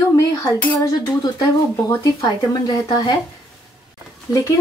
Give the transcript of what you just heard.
में हल्दी वाला जो दूध होता है वो बहुत ही फायदेमंद रहता है, लेकिन